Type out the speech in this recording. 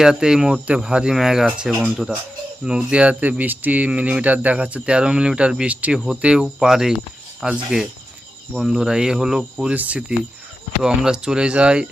নদিয়াতে এই মুহূর্তে ভারী মেঘ আছে বন্ধুরা। নদিয়াতে বৃষ্টি মিলিমিটার দেখাচ্ছে 13 মিলিমিটার বৃষ্টি হতেও পারে আজকে বন্ধুরা। এ হলো পরিস্থিতি। তো আমরা চলে যাই।